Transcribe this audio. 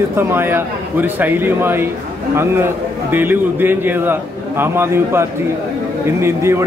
വ്യത്യസ്തമായ ഒരു ശൈലിയുമായി അങ്ങ് ഡൽഹി ഉദയം ചെയ്ത ആം ആദ്മി പാർട്ടി ഇന്ന് ഇന്ത്യയുടെ.